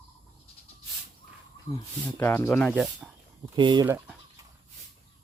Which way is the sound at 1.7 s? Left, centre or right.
Centre.